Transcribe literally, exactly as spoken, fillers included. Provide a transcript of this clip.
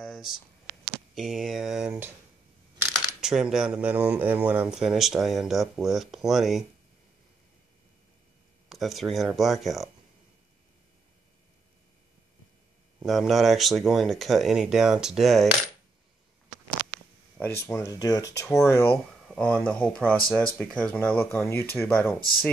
And trim down to minimum, and when I'm finished I end up with plenty of three hundred blackout. Now I'm not actually going to cut any down today. I just wanted to do a tutorial on the whole process because when I look on YouTube I don't see